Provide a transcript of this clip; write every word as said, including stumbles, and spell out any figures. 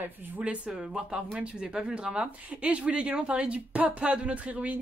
Bref, je vous laisse voir par vous-même si vous n'avez pas vu le drama. Et je voulais également parler du papa de notre héroïne.